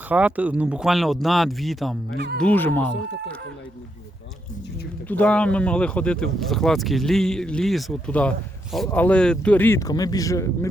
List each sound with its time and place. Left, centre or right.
0.1 s speech: centre
2.1 s speech: right
2.4 s speech: centre
5.0 s speech: centre